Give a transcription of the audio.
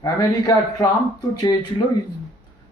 আমেরিকার ট্রাম্প তো চেয়েছিল।